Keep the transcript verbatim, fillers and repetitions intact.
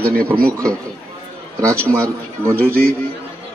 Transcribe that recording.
आदरणीय प्रमुख राजकुमार गंजू जी।